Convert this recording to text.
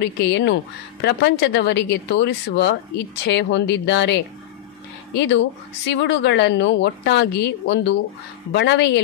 ತೋರಿಕೆಯನ್ನು ಪ್ರಪಂಚದವರಿಗೆ ತೋರಿಸುವ ಇಚ್ಛೆ ಹೊಂದಿದ್ದಾರೆ. ಇದು ಸಿವುಡುಗಳನ್ನು ಒಟ್ಟಾಗಿ ಒಂದು ಬಣವೆಯಲ್ಲಿ.